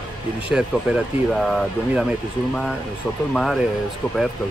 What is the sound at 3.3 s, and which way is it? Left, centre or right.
Speech, centre.